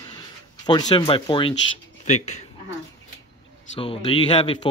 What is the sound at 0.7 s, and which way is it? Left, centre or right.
Speech, centre.